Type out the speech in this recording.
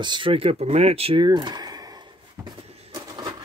Strike up a match here.